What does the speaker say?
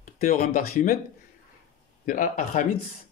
Théorème d'Archimède ديال ارخميدس.